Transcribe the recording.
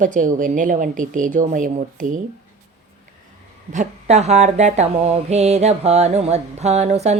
చేయు వెన్నెల వంటి తేజోమయమూర్తి. భక్తహార్దతమోభేద భానుమద్భాను.